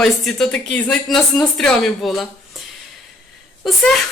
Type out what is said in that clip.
Гості, то такий, знаєте, на стрьомі була. Усе.